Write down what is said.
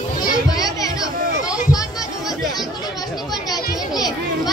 ભાઈઓ બહેનો, બહુ ફોનમાં જોવાથી આંખોની રોશની પણ જાય છે, એટલે.